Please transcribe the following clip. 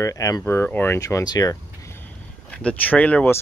Amber orange ones here. The trailer was